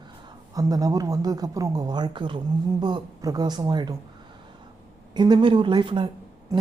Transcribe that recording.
அந்த நபர் வந்ததுக்கப்புறம் உங்கள் வாழ்க்கை ரொம்ப பிரகாசமாகிடும். இந்தமாரி ஒரு லைஃப் நான்.